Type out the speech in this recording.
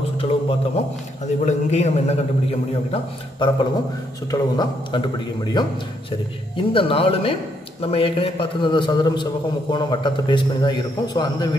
சுற்றளவும் பார்த்தோமோ அதே போல் இங்கேயும் நம்ம என்ன கண்டுபிடிக்க முடியும் அப்படின்னா பரப்பளவும் சுற்றளவும் தான் கண்டுபிடிக்க முடியும். சரி, இந்த நாலுமே நம்ம ஏற்கனவே பார்த்துருந்த சதுரம், செவ்வகம், முக்கோணம், வட்டத்தை பேஸ் பண்ணி தான் இருக்கும். ஸோ அந்த